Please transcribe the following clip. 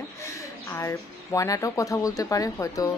আর ময়নাটাও কথা বলতে পারে, হয়তো।